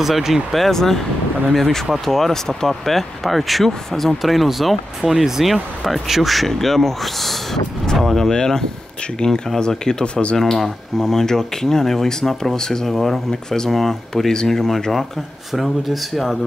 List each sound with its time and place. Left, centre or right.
0.0 s speech: centre
7.8 s vehicle: centre
8.1 s speech: centre
10.0 s speech: left
10.3 s speech: centre
12.9 s speech: centre